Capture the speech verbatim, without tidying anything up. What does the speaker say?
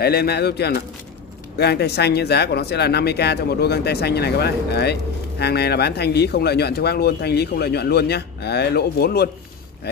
Đấy, lên mã giúp cho em ạ. Găng tay xanh nhé, giá của nó sẽ là năm mươi k cho một đôi găng tay xanh như này các bác này. Đấy, hàng này là bán thanh lý không lợi nhuận cho bác luôn, thanh lý không lợi nhuận luôn nhá. Đấy, lỗ vốn luôn.